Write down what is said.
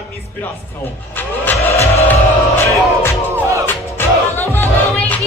Minha inspiração. Falou, falou, hein?